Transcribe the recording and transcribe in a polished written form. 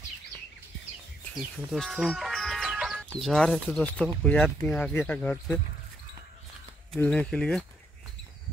ठीक है दोस्तों, जा रहे थे दोस्तों, कोई आदमी आ गया घर पे मिलने के लिए।